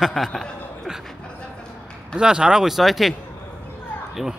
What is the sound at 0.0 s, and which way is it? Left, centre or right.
Chuckle, centre.